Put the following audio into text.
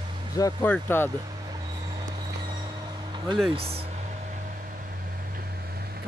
Já cortada. Olha isso.